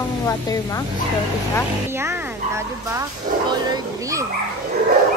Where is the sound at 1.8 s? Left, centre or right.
Centre.